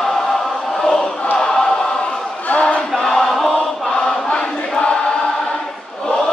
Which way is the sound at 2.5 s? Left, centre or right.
Left.